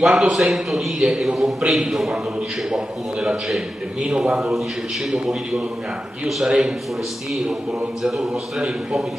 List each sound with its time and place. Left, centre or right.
0.0 s a man's voice: centre
3.4 s a man's voice: centre
6.2 s a man's voice: centre
8.0 s a man's voice: centre